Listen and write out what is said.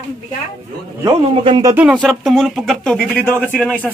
Yun, ang maganda dun. Ang sarap tumulong pag ganito. Bibili daw agad sila ng isang